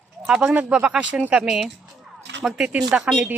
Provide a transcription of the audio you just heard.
Habang nagbabakasyon kami, magtitinda kami dito.